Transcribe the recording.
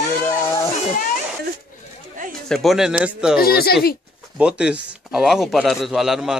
Se ponen estos botes abajo para resbalar más.